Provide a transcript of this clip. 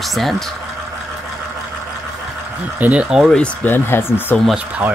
And it already spin has so much power.